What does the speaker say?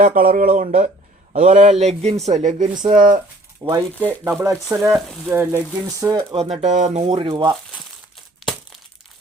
കളറുകളും ഉണ്ട്. അതുപോലെ leggings white XXL leggings വന്നിട്ട് 100 രൂപ.